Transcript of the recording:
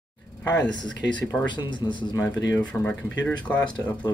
Hi, this is Casey Parsons, and this is my video for my computers class to upload.